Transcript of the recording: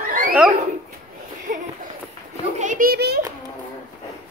Oh. You okay, BB?